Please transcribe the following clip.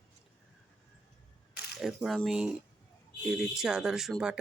এরপর আমি দিয়ে দিচ্ছি আদা রসুন বাটা।